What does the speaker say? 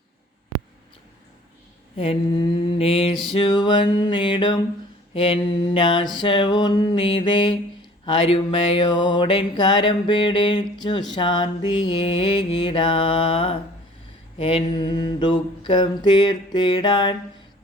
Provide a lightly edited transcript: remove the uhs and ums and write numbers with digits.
എന്നേശു വന്നിടും എന്നാശ ഒന്നിതേ, അരുമയോടെൻ കരം പിടിച്ചു ശാന്തിയേകിടാ, എൻ ദുഃഖം തീർത്തിടാൻ.